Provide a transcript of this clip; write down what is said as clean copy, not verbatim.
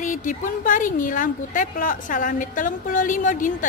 Dipunparingi lampu teplok salami 35 dinten.